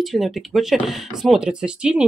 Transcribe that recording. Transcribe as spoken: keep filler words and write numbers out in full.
Вот такие большие смотрятся стильненько.